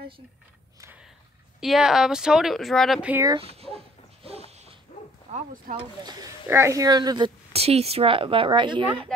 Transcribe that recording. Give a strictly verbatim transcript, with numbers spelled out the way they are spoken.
Yeah, I was told it was right up here. I was told that. Right here under the teeth, right about right here.